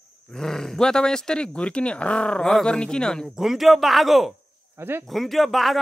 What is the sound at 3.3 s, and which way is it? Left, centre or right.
Speech, centre.